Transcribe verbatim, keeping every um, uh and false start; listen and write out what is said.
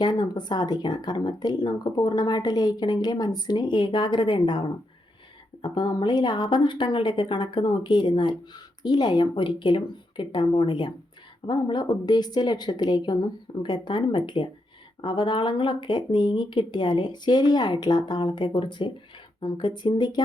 നമുക്ക് സാധിക്കണം. കർമ്മത്തിൽ നമുക്ക് പൂർണ്ണമായിട്ട് ലയിക്കണമെങ്കിൽ മനസ്സിന് ഏകാഗ്രത ഉണ്ടാവണം. അപ്പോൾ നമ്മൾ ഈ ലാഭനഷ്ടങ്ങളുടെയൊക്കെ കണക്ക് നോക്കിയിരുന്നാൽ ഈ ലയം ഒരിക്കലും കിട്ടാൻ പോണില്ല. അപ്പോൾ നമ്മൾ ഉദ്ദേശിച്ച ലക്ഷ്യത്തിലേക്കൊന്നും നമുക്ക് എത്താനും പറ്റില്ല. അവതാളങ്ങളൊക്കെ നീങ്ങിക്കിട്ടിയാലേ ശരിയായിട്ടുള്ള താളത്തെക്കുറിച്ച് നമുക്ക് ചിന്തിക്കാൻ.